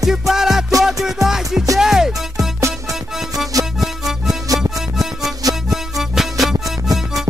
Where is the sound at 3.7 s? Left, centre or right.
Centre.